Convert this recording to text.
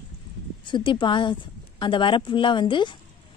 சுற்றி அந்த வரப்பு ஃபுல்லாக வந்து.